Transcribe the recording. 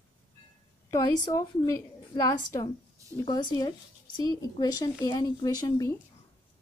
Twice of last term, because here see equation A and equation B.